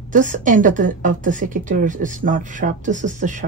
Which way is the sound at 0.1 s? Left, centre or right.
Right.